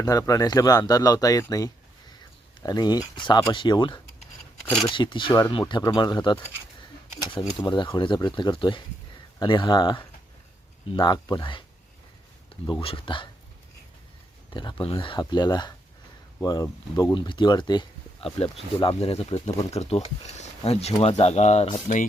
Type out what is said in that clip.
वाढणारा प्राणी असल्यामुळे अंदाज लावता येत नाही आणि साप अशी येऊन खरं तर शेती शिवारात मोठ्या प्रमाणात राहतात असं मी तुम्हाला दाखवण्याचा प्रयत्न करतो आहे. आणि हा नाग पण आहे, तुम्ही बघू शकता. त्याला पण आपल्याला बघून भीती वाटते, आपल्यापासून तो लांब जाण्याचा प्रयत्न पण करतो. आणि जेव्हा जागा राहत नाही.